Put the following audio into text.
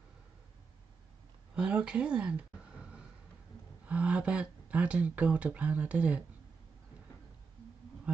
Well, okay then. Oh, I bet that didn't go to plan, did it?